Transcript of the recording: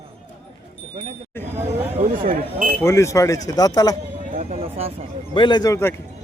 Police वाडीचे. दाताला? बैला जवळ की.